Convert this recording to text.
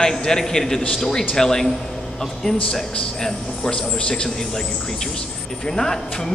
Dedicated to the storytelling of insects and, of course, other six- and eight-legged creatures. If you're not familiar